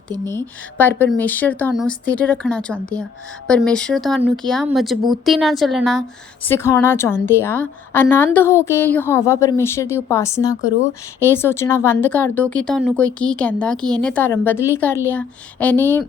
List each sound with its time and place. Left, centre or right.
0.3 s a woman's voice: centre